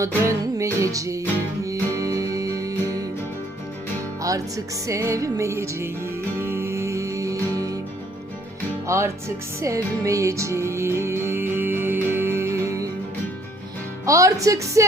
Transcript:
Dönmeyeceğim. Artık sevmeyeceğim. Artık sevmeyeceğim. Artık.